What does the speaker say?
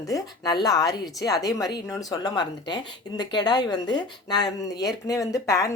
நல்லா ஆறிடுச்சு. அதே மாதிரி இன்னொன்று சொல்ல மறந்துட்டேன். இந்த கெடாய் வந்து நான் ஏற்கனவே வந்து பேன்.